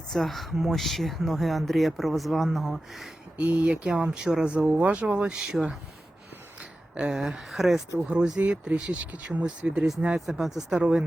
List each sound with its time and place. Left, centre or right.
0.1 s speech: centre
3.3 s speech: centre
6.9 s speech: centre